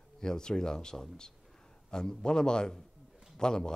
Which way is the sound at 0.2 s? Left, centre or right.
Centre.